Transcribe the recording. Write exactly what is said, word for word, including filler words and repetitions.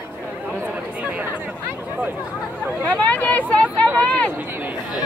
Come on, Jason, come on!